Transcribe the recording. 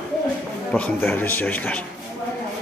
Baxın dəyərli izləyicilər.